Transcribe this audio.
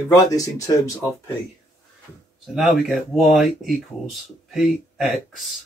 Write this in terms of p. So now we get y equals px.